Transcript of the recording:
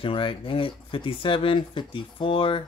Right, dang it. 57, 54.